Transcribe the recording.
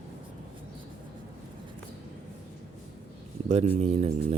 เบิ้ลมี 1